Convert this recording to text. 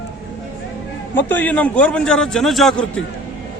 ಮತ್ತು ಈ ನಮ್ಮ ಗೋರ್ ಬಂಜಾರ ಜನಜಾಗೃತಿ.